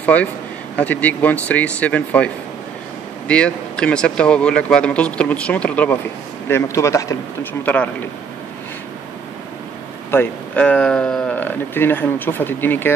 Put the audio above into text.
5 هتديك 0.375. ديت قيمة ثابتة، هو بيقول لك بعد ما تظبط ال potentiometer اضربها فيها، اللي هي مكتوبة تحت ال potentiometer على ال relay. طيب نبتدي نحن ونشوف هتديني كام.